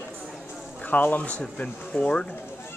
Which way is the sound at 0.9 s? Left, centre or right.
Left.